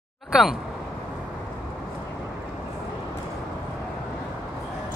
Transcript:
Belakang.